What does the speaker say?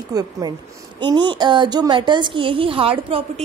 Equipment. इन्हीं जो metals की यही हार्ड प्रॉपर्टी।